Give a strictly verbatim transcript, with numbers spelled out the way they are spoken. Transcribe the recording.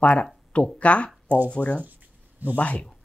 Para tocar pólvora no barril.